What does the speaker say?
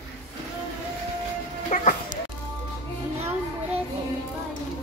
Îmi iau un burete de bani.